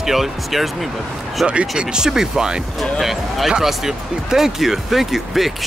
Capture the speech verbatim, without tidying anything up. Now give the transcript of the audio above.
Scares me, but should be, No, it, it should be fine. Okay, I trust you. Thank you, thank you. Vic.